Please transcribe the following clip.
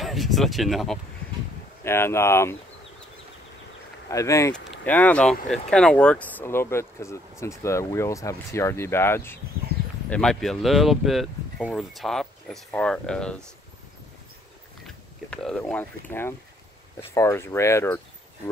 Just to let you know. And I think, yeah, no, it kind of works a little bit because since the wheels have a TRD badge, it might be a little bit over the top as far as, get the other one if we can, as far as red or